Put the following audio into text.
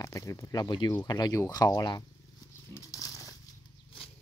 ไป เราบ่อยู่ คันเราอยู่คอเรา